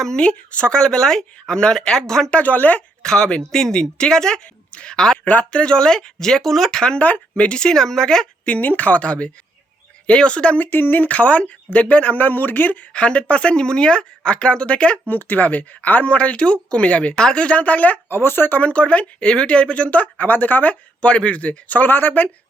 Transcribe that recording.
আপনি সকালবেলায় আপনার 1 ঘন্টা জলে খাওয়াবেন 3 দিন, ঠিক আছে? আর রাত্রে জলে যে কোনো ঠান্ডার মেডিসিন আপনাকে 3 দিন খাওয়াতে হবে। এই ওষুধ আপনি 3 দিন খাওয়ান, দেখবেন আপনার মুরগির 100% নিউমোনিয়া আক্রান্ত থেকে মুক্তি পাবে আর মর্টালিটিও কমে যাবে। আর কিছু জানা থাকলে অবশ্যই কমেন্ট করবেন। এই ভিডিওটি এই পর্যন্ত, আবার দেখা হবে পরের ভিডিওতে। সকল ভালো থাকবেন।